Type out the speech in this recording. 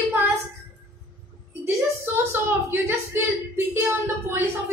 Mask. This is so soft. You just feel pity on the police officer.